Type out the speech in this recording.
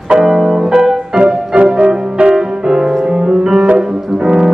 (no speech)